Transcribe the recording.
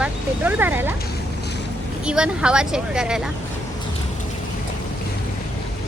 Petrol भरायला, even हवा check करायला.